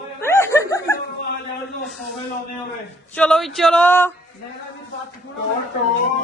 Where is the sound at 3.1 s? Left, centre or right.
Centre.